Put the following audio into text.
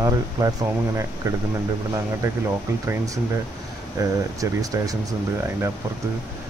6 platform ഇങ്ങനെ കിടക്കുന്നുണ്ട്. ഇവിടുന്ന് അങ്ങോട്ടേക്ക് ലോക്കൽ ട്രെയിൻസിന്റെ ചെറിയ സ്റ്റേഷൻസ് ഉണ്ട്. അതിന്റെ അപ്പുറത്ത്.